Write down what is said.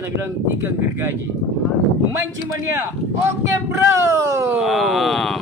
Bilang ikan gergaji. Mancing mania. Oke, bro.